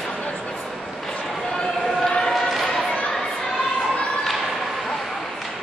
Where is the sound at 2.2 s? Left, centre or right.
Centre.